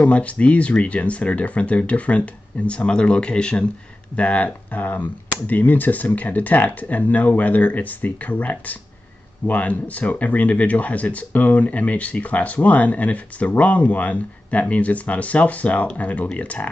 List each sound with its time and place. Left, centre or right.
0.0 s speech: left